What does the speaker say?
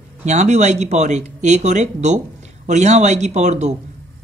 यहाँ भी y की पावर 1, 1 और 1 2, और यहाँ y की पावर 2।